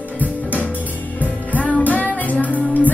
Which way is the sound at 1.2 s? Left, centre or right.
Left.